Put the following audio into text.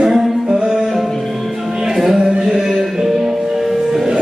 Yeah.